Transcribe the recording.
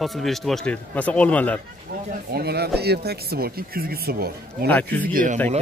Hosil berishni boshlaydi? Masalan, olmalar. Olmalarda ertakisi bor, keyin kuzgisi bor. Ha, kuzgi, ertaki.